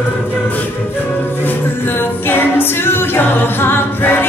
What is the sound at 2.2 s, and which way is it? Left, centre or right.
A capella, left.